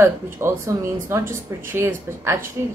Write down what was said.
Which also means not just purchase but actually